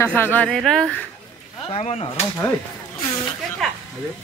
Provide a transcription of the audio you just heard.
सफा गरेर। सामान हराउँछ है।